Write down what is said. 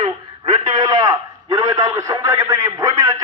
2024 సంవత్సరాల క్రితం ఈ భూమి మీద.